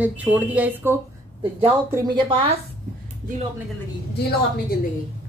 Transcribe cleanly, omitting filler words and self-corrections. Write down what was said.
छोड़ दिया इसको, तो जाओ कृमि के पास, जी लो अपनी जिंदगी, जी लो अपनी जिंदगी।